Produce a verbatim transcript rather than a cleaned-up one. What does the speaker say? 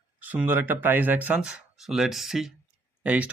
সুন্দর একটা price actions. So let's see এই।